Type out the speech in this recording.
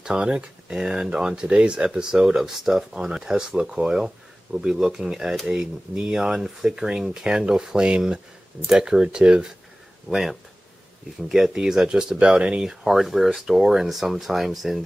Tonic, and on today's episode of Stuff on a Tesla Coil, we'll be looking at a neon flickering candleflame decorative lamp. You can get these at just about any hardware store and sometimes in